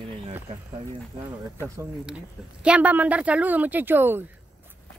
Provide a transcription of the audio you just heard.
Miren, acá está bien raro. Estas son islitas. ¿Quién va a mandar saludos, muchachos?